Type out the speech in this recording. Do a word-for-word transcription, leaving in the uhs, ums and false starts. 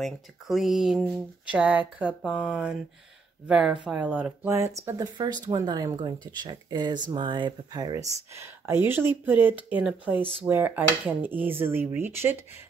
Going to clean, check up on, verify a lot of plants, but the first one that I'm going to check is my papyrus. I usually put it in a place where I can easily reach it.